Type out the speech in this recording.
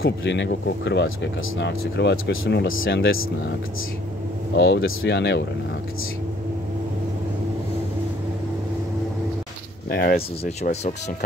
Skuplji nego ko u Hrvatskoj kad su na akciji. U Hrvatskoj su 0,70 na akciji, a ovdje su 1 euro na akciji. Nema veze, uzet ću ovaj sok.